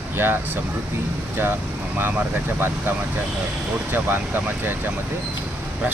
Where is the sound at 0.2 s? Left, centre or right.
Right.